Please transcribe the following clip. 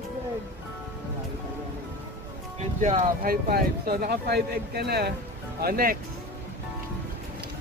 Good job. High five. So, naka 5 egg ka na. Oh, next.